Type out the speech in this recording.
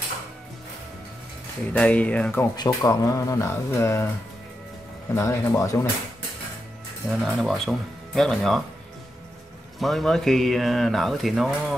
Thì đây có một số con nó nở đây, nó bò xuống này, nó nở nó bò xuống này, rất là nhỏ. Mới khi nở thì nó.